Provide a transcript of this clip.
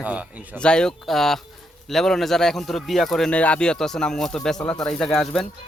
হ্যাঁ, ইনশাল্লাহ। যাই হোক, লেবাননে যারা এখন তোর বিয়া করেন, আবিয়াত আছেন, আমার মতো বেচালা, তারা এই জায়গায় আসবেন।